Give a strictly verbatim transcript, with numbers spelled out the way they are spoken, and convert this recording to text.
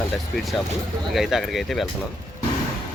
అంటే sweet shop. ఇక అయితే అక్కడికైతే వెళ్తున్నాం.